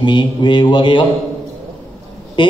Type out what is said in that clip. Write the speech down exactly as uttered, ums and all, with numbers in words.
මී, වේව් වගේ ඒවා. ඒ.